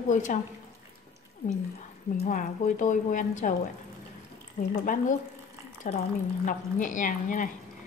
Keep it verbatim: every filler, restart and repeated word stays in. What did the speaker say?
Vôi trong mình mình hòa vôi tôi, vôi ăn trầu ấy với một bát nước, sau đó mình lọc nhẹ nhàng như này.